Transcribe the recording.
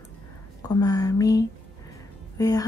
細編み、上。